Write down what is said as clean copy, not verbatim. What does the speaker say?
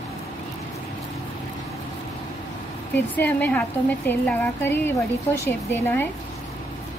फिर से हमें हाथों में तेल लगाकर ही वड़ी को शेप देना है।